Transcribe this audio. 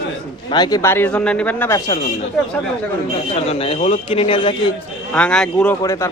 ভাই কি বাড়ির জন্য নেবেন না ব্যবসার জন্য? ব্যবসার জন্য। এই হলুদ কিনে নিয়ে যায় কি ভাঙায় গুঁড়ো করে তার।